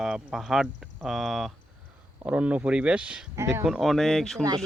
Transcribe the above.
পাহাড় অরণ্য পরিবেশ। দেখুন অনেক সুন্দর।